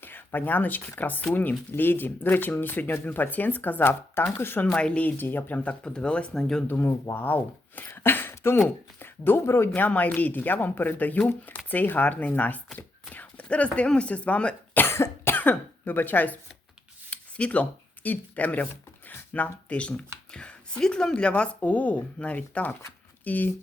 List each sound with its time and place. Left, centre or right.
0.0 s speech: left
4.6 s speech: left
5.1 s speech: left
5.8 s speech: centre
6.7 s speech: left
12.7 s a sound: left
13.7 s speech: centre
14.8 s speech: left